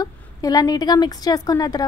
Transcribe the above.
ఇలా నీట్గా మిక్స్ చేసుకున్న తర్వాత.